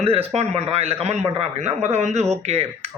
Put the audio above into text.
வந்து ரெஸ்பாண்ட் பண்ணுறான் இல்லை கமெண்ட் பண்ணுறான் அப்படின்னா மொதல் வந்து ஓகே.